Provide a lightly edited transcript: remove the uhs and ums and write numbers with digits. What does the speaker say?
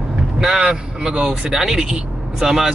Nah, I'm gonna go sit down. I need to eat, so I might as